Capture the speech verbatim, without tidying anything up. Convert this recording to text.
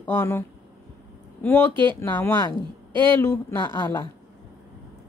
Ọnụ, nwoke na nwanyị, elu na ala.